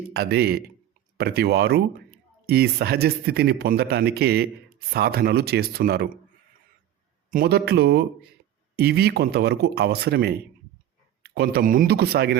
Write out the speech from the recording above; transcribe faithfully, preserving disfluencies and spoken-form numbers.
అదే. ప్రతివారు ఈ సహజ స్థితిని పొందటానికే సాధనలు చేస్తున్నారు. మొదట్లో ఇవి కొంతవరకు అవసరమే. కొంత ముందుకు సాగిన.